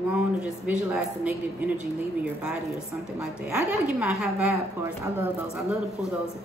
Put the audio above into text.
Want to just visualize the negative energy leaving your body or something like that. I gotta get my high vibe cards. I love those. I love to pull those.